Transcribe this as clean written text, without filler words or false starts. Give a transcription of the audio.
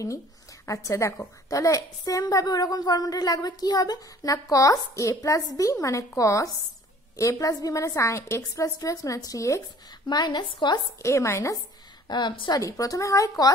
আচ্ছা দেখো, তাহলে সেম ভাবে ওরকম ফর্মুলাটা লাগবে। কি হবে না, cos a plus b মানে cos a plus b মানে sin x plus 2x মানে 3x minus cos a minus, sorry, প্রথমে হয় cos।